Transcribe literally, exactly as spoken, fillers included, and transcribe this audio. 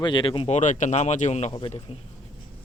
যেরকম বড় একটা নামাজি ওড়না হবে দেখুন।